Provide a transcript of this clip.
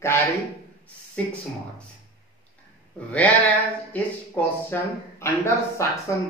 carry 6 marks, whereas each question under section